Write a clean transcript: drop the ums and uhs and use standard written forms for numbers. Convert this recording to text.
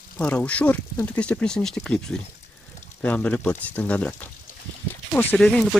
Para ușor, pentru că este prins în niște clipsuri pe ambele părți, stânga-dreapta. O să revin după.